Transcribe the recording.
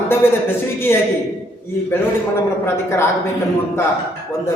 ಬಾಂಧವ್ಯದ ಬೆಸುವಿಗೆಯಾಗಿ ಈ ಬೆಳವಡಿ ಮಲ್ಲಮ್ಮನ ಪ್ರಾಧಿಕಾರ ಆಗಬೇಕನ್ನುವಂಥ ಒಂದು.